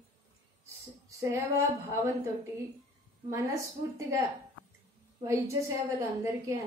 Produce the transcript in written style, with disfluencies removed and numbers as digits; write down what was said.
సేవాభావంతో మనస్ఫూర్తిగా వైద్య సేవలు అందరికీ.